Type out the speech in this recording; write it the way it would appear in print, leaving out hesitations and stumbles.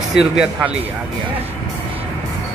80 रुपया थाली आ गया।